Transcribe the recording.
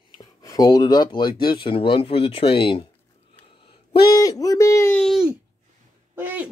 Fold it up like this and run for the train. Wait for me! Wait.